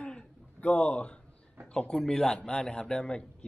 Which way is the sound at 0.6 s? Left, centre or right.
Left.